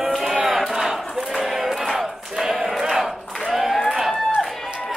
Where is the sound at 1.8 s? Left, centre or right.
Centre.